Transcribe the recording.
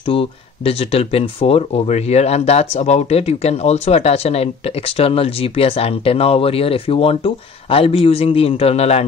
To digital pin 4 over here, and that's about it. You can also attach an external GPS antenna over here if you want to. I'll be using the internal